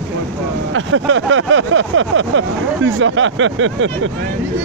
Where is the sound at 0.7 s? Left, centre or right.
Right.